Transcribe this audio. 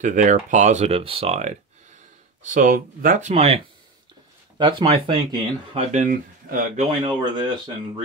to their positive side. So that's my thinking. I've been going over this and